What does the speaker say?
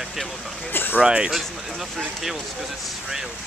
Cable car. Right. But it's not really cables because it's rails.